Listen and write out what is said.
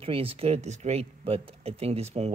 Is good, it's great, but I think this one.